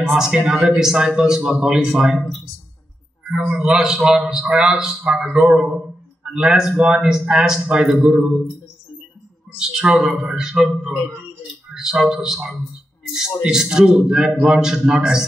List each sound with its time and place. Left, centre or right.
0.1 s a man's voice: centre
3.3 s a man's voice: centre
9.6 s a man's voice: centre